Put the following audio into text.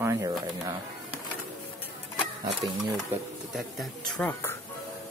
Find here right now. Nothing new, but that truck.